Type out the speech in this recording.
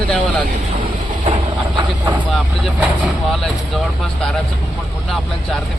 द्यावं लागेल. आपले जे फेन्सिंग वॉल आहे ते जवळपास ताराचं कुंपण पुन्हा आपल्याला 4 ते